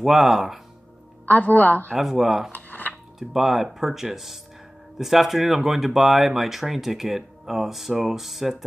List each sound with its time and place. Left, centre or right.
0.0 s speech: centre
1.2 s speech: left
2.0 s speech: centre
2.5 s a sound: left
2.9 s speech: centre